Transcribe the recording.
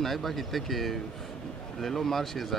Nayebaki te ke lelo marche ezali.